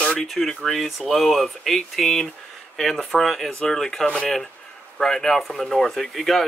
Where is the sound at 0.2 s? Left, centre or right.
Centre.